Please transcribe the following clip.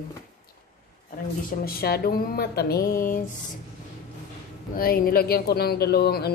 Parang hindi siya masyadong matamis. Ay, nilagyan ko ng dalawang ano.